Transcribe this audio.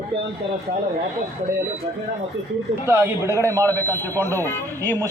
ಕೋಟ್ಯಾಂತರ ಸಾಲ ವಾಪಸ್ ಪಡೆಯಲು ಕಠಿಣ ಮತ್ತು ತುರ್ತಾಗಿ ಬಿಡುಗಡೆ ಮಾಡಬೇಕಂತ ತಿಳ್ಕೊಂಡು ಈ.